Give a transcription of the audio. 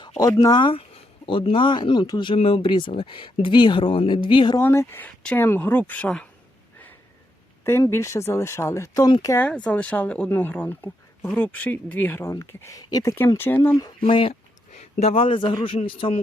Одна, одна, ну тут вже ми обрізали, дві грони, дві грони, чим грубша, тим більше залишали. Тонке залишали одну гронку, грубший дві гронки. І таким чином ми давали загруженість цьому.